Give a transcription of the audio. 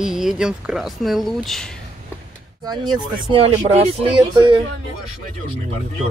И едем в Красный Луч. Наконец-то сняли браслеты.